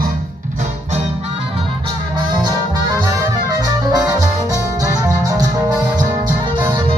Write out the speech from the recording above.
(no speech)